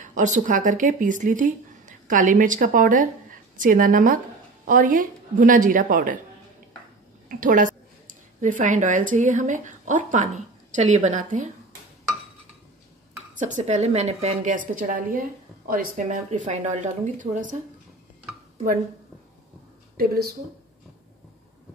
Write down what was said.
और सुखा करके पीस ली थी, काली मिर्च का पाउडर, सेंधा नमक और ये भुना जीरा पाउडर। थोड़ा रिफाइंड ऑयल चाहिए हमें और पानी। चलिए बनाते हैं। सबसे पहले मैंने पैन गैस पे चढ़ा लिया है और इसमें मैं रिफाइंड ऑयल डालूंगी थोड़ा सा, 1 टेबल स्पून।